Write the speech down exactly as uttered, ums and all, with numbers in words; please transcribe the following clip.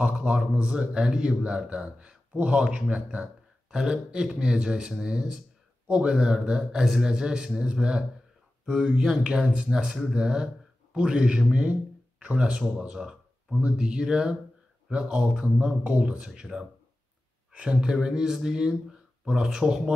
Haqlarınızı Əliyevlərdən, bu hakimiyyətdən tələb etməyəcəksiniz, o qədər də əziləcəksiniz və böyüyən gənc nəsil də bu rejimin köləsi olacaq. Bunu deyirəm və altından qol da çəkirəm. Hüseyn T V-ni izləyin. Bura çox.